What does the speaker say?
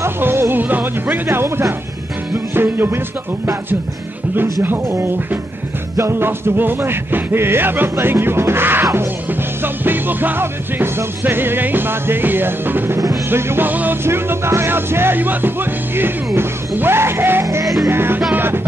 Hold on you. Bring it down one more time. Losing your wisdom, about to lose your home. Done lost a woman, everything you own. Ow! Some people call it jinx, some say it ain't my day. If you want to truth about it, I'll tell you what's putting you way down. You got